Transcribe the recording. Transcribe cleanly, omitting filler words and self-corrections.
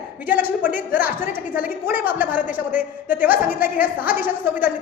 विजयलक्ष्मी पंडित जरा आश्चर्यचकित झाले की कोण आहे बा आपल्या भारत देशामध्ये. तर तेव्हा सांगितलं की ह्या सहा देशाचं संविधान.